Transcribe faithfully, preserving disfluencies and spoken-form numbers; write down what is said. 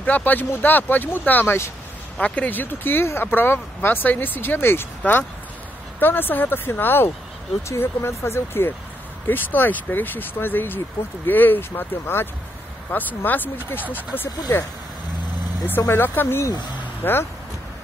Ah, pode mudar? Pode mudar, mas acredito que a prova vai sair nesse dia mesmo, tá? Então nessa reta final, eu te recomendo fazer o quê? Questões, pegar as questões aí de português, matemática, faça o máximo de questões que você puder. Esse é o melhor caminho, né?